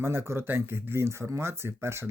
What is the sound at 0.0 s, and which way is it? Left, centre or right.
Speech, right.